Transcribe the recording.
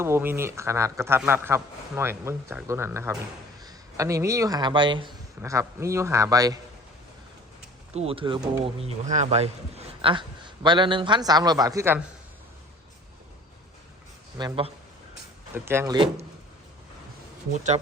โบมินิขนาดกระทัดรัดครับหน่อยมึงจากตัวนั้นนะครับ อันนี้มีอยู่หาใบนะครับ มีอยู่หาใบ ตู้เทอร์โบมีอยู่5ใบอ่ะใบละ1,300 บาทคือกัน แม่นปะตะแกรงเหล็กหูจับ